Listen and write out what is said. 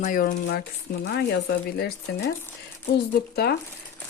Yorumlar kısmına yazabilirsiniz. Buzlukta.